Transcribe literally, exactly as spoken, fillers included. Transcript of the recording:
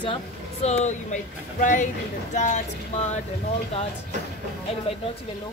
So you might ride in the dirt, mud and all that, and you might not even know.